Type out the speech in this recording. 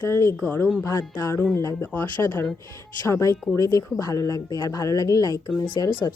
গরম ভাত দারুণ লাগবে, অসাধারণ। সবাই করে দেখো, ভালো লাগবে। আর ভালো লাগলে like, comment, share ও।